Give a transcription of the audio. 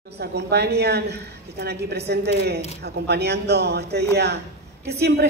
Nos acompañan, que están aquí presentes acompañando este día que siempre